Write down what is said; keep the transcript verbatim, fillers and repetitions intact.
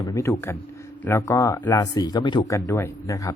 มันไม่ถูกกัน แล้วก็ราศีก็ไม่ถูกกันด้วยนะครับ